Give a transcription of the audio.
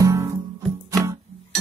(no speech)